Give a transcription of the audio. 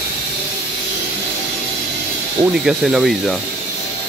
Únicas en la villa.